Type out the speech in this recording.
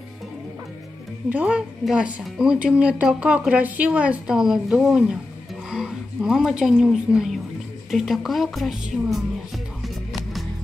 Да, Дася? Ой, ты у меня такая красивая стала, Доня. Мама тебя не узнает. Ты такая красивая у меня стала.